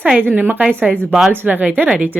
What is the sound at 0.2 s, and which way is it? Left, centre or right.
Speech, right.